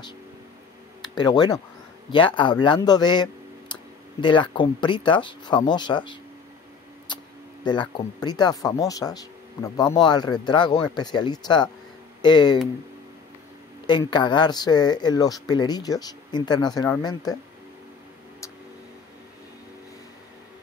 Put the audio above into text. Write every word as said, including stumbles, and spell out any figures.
Pero bueno, ya hablando de, de las compritas famosas, de las compritas famosas, nos vamos al Red Dragon, especialista en, en cagarse en los pilerillos internacionalmente.